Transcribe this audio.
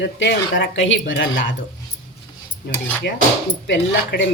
ಇರುತ್ತೆ, ಒಂಥರ ಕಹಿ ಬರಲ್ಲ ಅದು. ನೋಡಿ, ಈಗ ಉಪ್ಪೆಲ್ಲ ಕಡೆ.